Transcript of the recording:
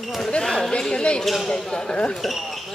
Det är bra, väcka livet lite.